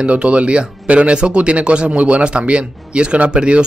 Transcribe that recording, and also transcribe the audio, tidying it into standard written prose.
Todo el día. Pero Nezuko tiene cosas muy buenas también, y es que no ha perdido.